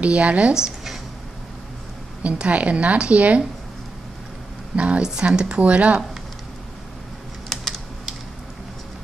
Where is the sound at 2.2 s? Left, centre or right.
Right.